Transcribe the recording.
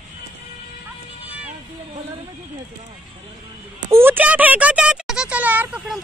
ऊंचा फेंको चाचा। चलो यार पकड़ो।